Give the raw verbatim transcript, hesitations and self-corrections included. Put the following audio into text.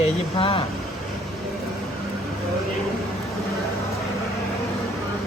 ยี่ห้า